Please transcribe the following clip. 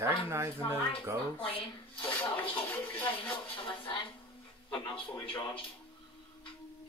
Antagonizing the ghost? Playing. Well, the light's not working. Playing up, shall I say. And that's fully charged.